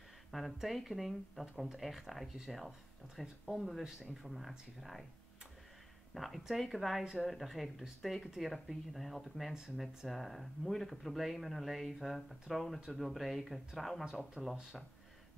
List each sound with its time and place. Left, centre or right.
0.3 s speech: centre
3.8 s speech: centre
4.2 s speech: centre
6.1 s speech: centre
14.0 s speech: centre